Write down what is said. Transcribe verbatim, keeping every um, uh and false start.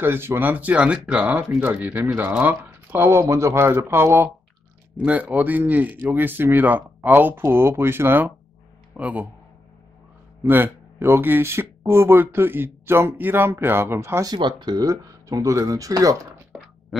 까지 지원하지 않을까 생각이 됩니다. 파워 먼저 봐야죠. 파워. 네, 어디 있니? 여기 있습니다. 아웃풋 보이시나요? 아이고. 네, 여기 십구 볼트 이 점 일 암페어, 그럼 사십 와트 정도 되는 출력.